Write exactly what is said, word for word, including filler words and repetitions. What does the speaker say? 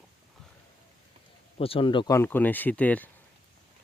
প্রচণ্ড কনকনে শীতের।